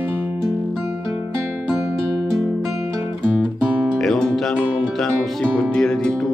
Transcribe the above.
E lontano lontano si può dire di tutto.